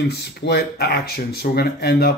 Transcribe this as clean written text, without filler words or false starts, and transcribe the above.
Split action. So we're going to end up